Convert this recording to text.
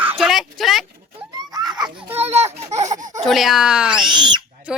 চলে আয়, চলে আয়, চলে আয়।